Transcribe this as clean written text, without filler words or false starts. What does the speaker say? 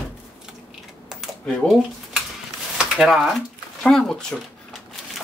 그리고 계란, 청양고추.